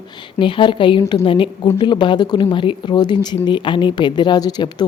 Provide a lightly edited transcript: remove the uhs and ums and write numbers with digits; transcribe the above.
నిహారిక అయి ఉంటుందని గుండెలు బాదుకుని మరీ రోధించింది అని పెద్దిరాజు చెప్తూ.